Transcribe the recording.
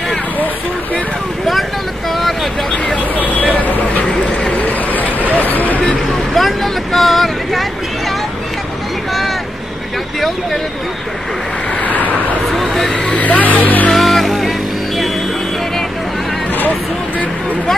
ओसू दी तू बन ललकार, आजादी आओ तेरे द्वार। ओसू दी तू बन ललकार, आजादी आओगी अगली बार। आजादी आओ तेरे द्वार। ओसू दी तू बन ललकार, आजादी आओगी तेरे द्वार। ओसू दी तू बन।